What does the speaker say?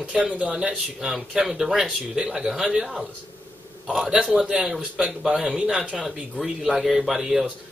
Kevin Garnett shoe, Kevin Durant shoes, they like $100. That's one thing I respect about him. He not trying to be greedy like everybody else.